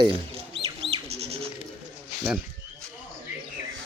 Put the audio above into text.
Nen.